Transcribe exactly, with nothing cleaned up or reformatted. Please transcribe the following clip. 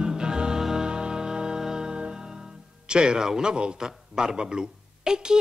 C'era una volta Barba Blu. E chi